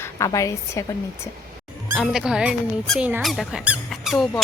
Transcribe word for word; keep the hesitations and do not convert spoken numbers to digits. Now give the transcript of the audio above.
আবার এসছি এখন নিচে। আমাদের ঘরের নিচেই না, দেখো এত বড়।